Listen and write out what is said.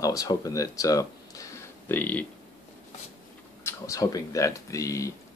I was hoping that the